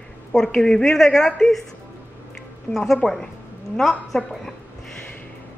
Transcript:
Porque vivir de gratis no se puede, no se puede.